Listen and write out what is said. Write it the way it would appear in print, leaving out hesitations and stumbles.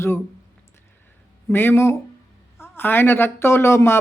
మేము ఆయన రక్తంలో మా